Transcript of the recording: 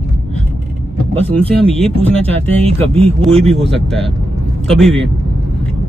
बस उनसे हम ये पूछना चाहते हैं कि कभी कोई भी हो सकता है, कभी भी।